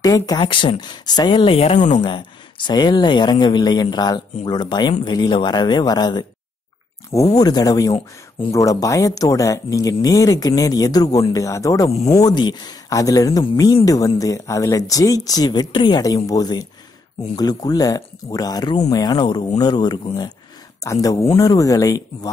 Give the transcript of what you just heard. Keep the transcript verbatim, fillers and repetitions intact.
Take action. செயல்ல இறங்கணுங்க. செயல்ல இறங்கவில்லை என்றால் உங்களோட பயம் வெளியில வரவே வராது. ஒவ்வொரு தடவையும் உங்களோட பயத்தோட நீங்க நேருக்கு நேர் எதிர்கொண்டு அதோட மோதி அதுல இருந்து மீண்டு வந்து அதுல ஜெயிச்சு வெற்றி அடையும் போது உங்களுக்குள்ள ஒரு அருமையான ஒரு உணர்வு இருக்குங்க. அந்த உணர்வுகளை.